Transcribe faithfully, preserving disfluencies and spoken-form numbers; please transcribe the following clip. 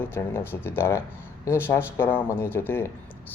ಕಾರ್ಯಾಚರಣೆ ನಡೆಸುತ್ತಿದ್ದಾರೆ. ಇನ್ನು ಶಾಸಕರ ಮನೆ ಜೊತೆ.